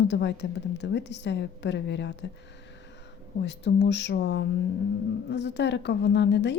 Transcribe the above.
Давайте будемо дивитися і перевіряти. Ось, тому що езотерика, вона не дає.